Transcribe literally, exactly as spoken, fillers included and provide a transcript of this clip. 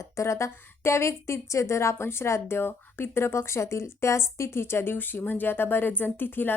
तर आता त्या व्यक्तीचे जर आपण श्राद्ध पितृपक्षातील त्याच तिथीच्या दिवशी, म्हणजे आता बरेच जण तिथीला.